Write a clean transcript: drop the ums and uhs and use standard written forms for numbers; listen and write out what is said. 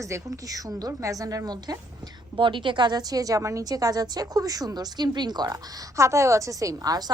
দেখুন কি সুন্দর ম্যাজেন্ডার মধ্যে বডিতে কাজ আছে, জামার নিচে কাজ আছে, খুবই সুন্দর স্ক্রিন প্রিন্ট করা, হাতায়ও আছে সেম। আর।